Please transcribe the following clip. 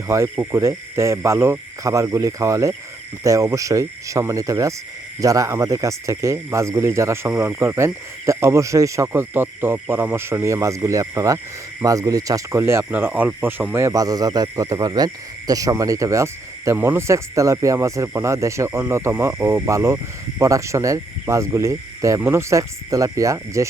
হয় পুকুরে, তে ভালো খাবারগুলি খাওয়ালে। তাই অবশ্যই সম্মানিত ব্যাস, যারা আমাদের কাছ থেকে মাছগুলি যারা সংগ্রহণ করবেন, তা অবশ্যই সকল তথ্য পরামর্শ নিয়ে মাছগুলি আপনারা চাষ করলে আপনারা অল্প সময়ে বাজার যাতায়াত করতে পারবেন। তো সম্মানিত ব্যাস, তো মনোসেক্স তেলাপিয়া মাছের পোনা দেশের অন্যতম ও ভালো প্রোডাকশনের মাছগুলি। তো মনোসেক্স তেলাপিয়া যে।